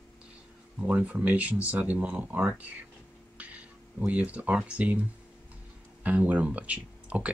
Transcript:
More information, Sadimono Arc. We have the Arc theme, and we're on Budgie. Okay.